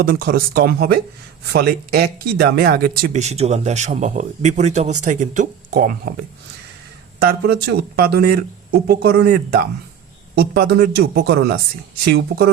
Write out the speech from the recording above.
উৎপাদন খরচ কম হবে, ফলে একই দামে আগের চেয়ে বেশি যোগান দেওয়া সম্ভব হবে, বিপরীত অবস্থায় কিন্তু কম হবে। তারপর হচ্ছে উৎপাদনের উপকরণের দাম। উৎপাদনের যে উপকরণ আছে সেই উপকরণ।